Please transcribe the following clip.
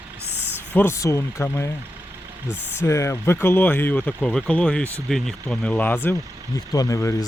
З форсунками, в екологію таку, в екологію сюди ніхто не лазив, ніхто не вирізав.